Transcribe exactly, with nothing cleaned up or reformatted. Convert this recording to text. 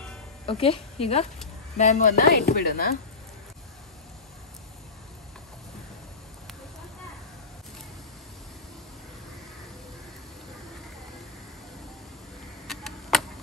Okay, ಈಗ ಬ್ಯಾಂಬೂನ ಇಟ್ಬಿಡೋಣ.